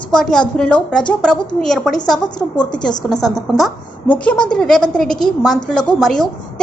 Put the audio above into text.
party ఆధ్వర్యంలో ప్రజా ప్రభుత్వం ఏర్పడి సంవత్సరం పూర్తి చేసుకున్న సందర్భంగా ముఖ్యమంత్రి రేవంత్ రెడ్డికి, మంత్రులకు మరియు